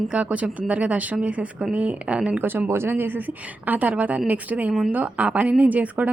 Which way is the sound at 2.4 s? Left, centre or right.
Right.